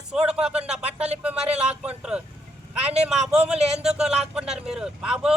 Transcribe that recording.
చూడుకోకుండా బట్టలు ఇప్పి మరీ లాక్కుంటారు. కానీ మా భూములు ఎందుకు లాక్కున్నారు మీరు? మా భూములు.